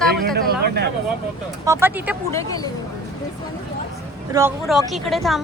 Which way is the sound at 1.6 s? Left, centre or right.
Centre.